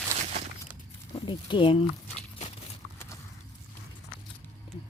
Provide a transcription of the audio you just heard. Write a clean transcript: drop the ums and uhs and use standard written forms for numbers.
พอได้แกง